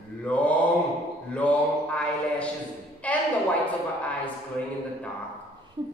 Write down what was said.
Long, long eyelashes and the whites of her eyes glowing in the dark.